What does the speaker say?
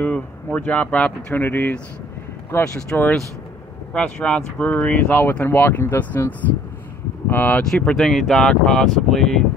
More job opportunities, grocery stores, restaurants, breweries, all within walking distance. Cheaper dinghy dock, possibly.